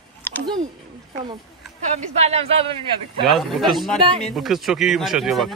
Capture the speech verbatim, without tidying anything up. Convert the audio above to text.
Kızım tamam. Tamam, biz bardağımızı aldığını bilmiyorduk. Yalnız bu kız, Bunlar kimin? Bu kız çok iyi yumuşatıyor bak.